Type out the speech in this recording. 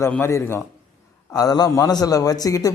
மாதிரி இருக்கும். அதெல்லாம் மனசில் வச்சுக்கிட்டு.